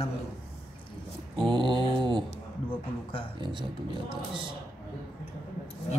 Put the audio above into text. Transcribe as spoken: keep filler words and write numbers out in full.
Oh, dua puluh K. Yang satu di atas.